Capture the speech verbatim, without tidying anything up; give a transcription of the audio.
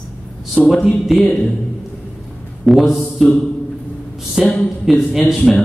So what he did was to send his henchmen.